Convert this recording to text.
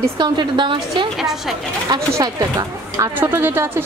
ডিসকাউন্টের দাম আসছে 160 টাকা। 160 টাকা। আর ছোট যেটা আছে।